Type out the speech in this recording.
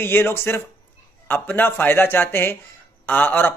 ये लोग सिर्फ अपना फायदा चाहते हैं और।